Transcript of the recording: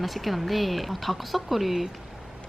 싶긴 한데 다크서클이.